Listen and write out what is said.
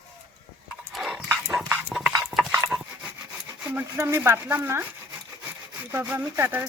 টমেটোটা আমি বাটলাম না, এভাবে আমি কাটার।